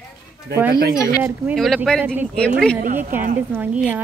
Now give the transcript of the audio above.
குழந்தைங்க எல்லாருக்குமே இந்த ட்ரிக் ஆர் ட்ரீட் போய் நிறைய கேண்டிஸ் வாங்கி.